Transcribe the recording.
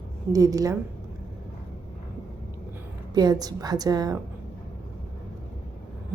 দিয়ে দিলাম। পেঁয়াজ ভাজা।